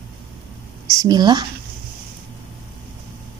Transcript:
Bismillah.